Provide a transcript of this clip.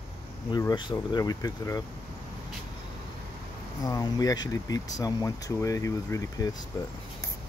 We rushed over there, we picked it up. We actually beat someone to it. He was really pissed, but.